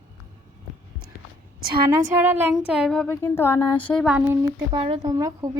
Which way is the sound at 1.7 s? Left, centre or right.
Centre.